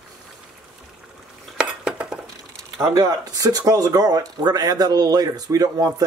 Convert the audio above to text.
I've got 6 cloves of garlic. We're going to add that a little later because we don't want